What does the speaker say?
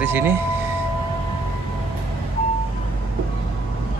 Di sini.